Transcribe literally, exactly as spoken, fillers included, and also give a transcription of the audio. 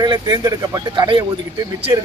தேர்ந்தெடுக்கப்பட்டு கடையை ஒதுக்கிட்டு மிச்சம்.